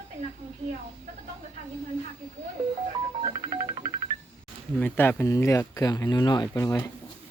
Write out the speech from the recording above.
เป็นนักท่องเที่ยว แล้วก็ต้องไปพักอยู่เฮือนพักอยู่พุ่น แม่ตาเพิ่นเลือกเครื่องให้หนูน้อยเพิ่นไว้